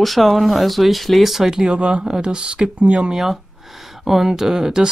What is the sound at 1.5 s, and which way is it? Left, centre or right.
Speech, centre.